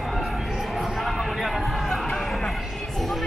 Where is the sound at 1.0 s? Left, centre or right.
Centre.